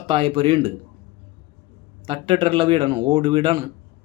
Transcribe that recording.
പത്തായപ്പുരയുണ്ട്. തട്ടിട്ടുള്ള വീടാണ്, ഓട് വീടാണ്.